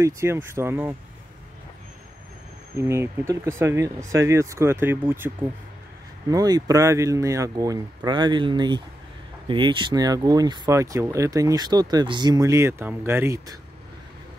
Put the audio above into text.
И тем, что оно имеет не только советскую атрибутику, но и правильный огонь, правильный вечный огонь, факел. Это не что-то в земле там горит.